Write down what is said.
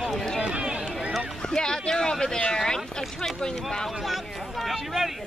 Yeah, they're over there. I tried bringing Bauer in here. Be ready.